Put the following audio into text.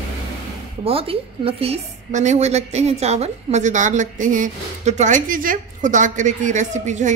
तो बहुत ही नफीस बने हुए लगते हैं चावल, मज़ेदार लगते हैं। तो ट्राई कीजिए, खुदा करे कि रेसिपी जो है।